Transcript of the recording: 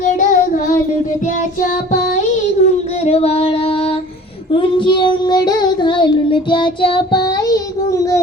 घालून त्याच्या पायी घुंगरवाळा, उंची अंगड घालून त्याच्या पायी घुंगर.